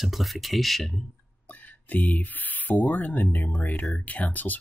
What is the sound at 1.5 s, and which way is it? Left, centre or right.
Speech, left.